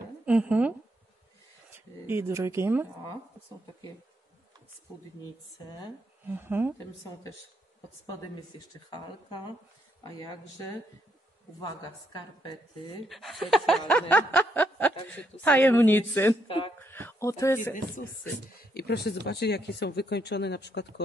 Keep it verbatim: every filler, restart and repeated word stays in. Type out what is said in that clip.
Mhm. I drugim. Tak, to są takie spódnice. Mhm. Tym są też, pod spodem jest jeszcze halka, a jakże, uwaga, skarpety specjalne. Także tu są Tajemnicy. Tak, O, to jest. Takie desusy. I proszę zobaczyć, jakie są wykończone na przykład.